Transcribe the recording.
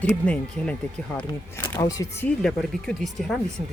Дрібненькі, гляньте, які гарні. А ось оці для барбекю 200 грам.